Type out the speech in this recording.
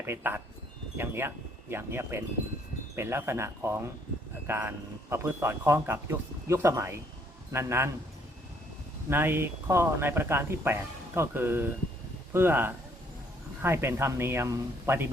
ไปตัดอย่างเนี้ย เป็นลักษณะของการประพฤติสอดคล้องกับยุคสมัยนั้นๆ ในประการที่ 8 ก็คือเพื่อ ให้เป็นธรรมเนียมปฏิ